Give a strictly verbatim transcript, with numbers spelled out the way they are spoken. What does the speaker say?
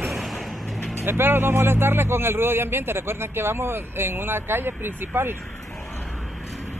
Espero no molestarles con el ruido de ambiente. Recuerden que vamos en una calle principal.